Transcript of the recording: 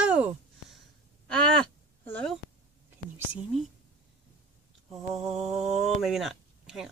Hello? Ah, hello? Can you see me? Oh, maybe not. Hang on.